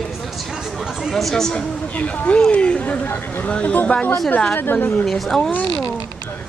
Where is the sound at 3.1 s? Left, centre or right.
Left.